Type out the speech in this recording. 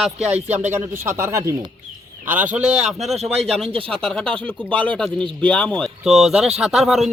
আজকে আইছি আমরা এখানে একটু সাঁতার কাটিমু। আর আসলে আপনারা সবাই জানেন যে সাঁতার কাটা আসলে খুব ভালো একটা জিনিস, ব্যায়াম হয়। তো যারা সাঁতার পারেন।